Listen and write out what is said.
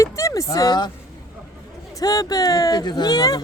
Ciddi misin? Ha. Tövbe. Niye?